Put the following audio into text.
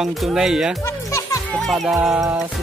Tunai ya kepada.